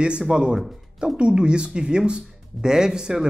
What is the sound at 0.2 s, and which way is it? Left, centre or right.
Speech, centre.